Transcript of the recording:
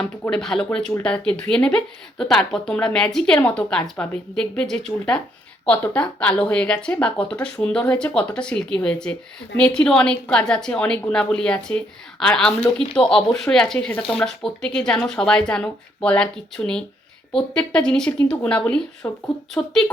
Shampoo করে ভালো করে চুলটাকে ধুয়ে নেবে, তো তারপর তোমরা ম্যাজিকের মতো কাজ পাবে। দেখবে যে চুলটা কতটা কালো হয়ে গেছে বা কতটা সুন্দর হয়েছে, কতটা সিল্কি হয়েছে। মেথিরও অনেক কাজ আছে, অনেক গুণাবলী আছে, আর আমলকির তো অবশ্যই আছে, সেটা তোমরা প্রত্যেকেই জানো, সবাই জানো, বলার কিচ্ছু নেই। প্রত্যেকটা জিনিসের কিন্তু গুণাবলী সব খুব সত্যিই।